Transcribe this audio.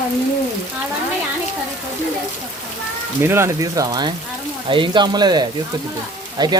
మినులు అన్ని తీసుకురామా? అవి ఇంకా అమ్మలేదే, తీసుకొచ్చింది అయితే.